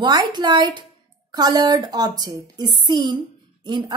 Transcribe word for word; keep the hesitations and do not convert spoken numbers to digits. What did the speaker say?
White light colored object is seen in a